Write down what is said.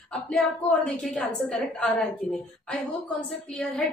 अपने आप को और देखिए कि आंसर करेक्ट आ रहा है कि नहीं। I hope concept clear है।